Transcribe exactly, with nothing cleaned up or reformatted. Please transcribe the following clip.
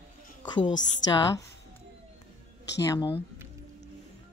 Cool stuff. Camel.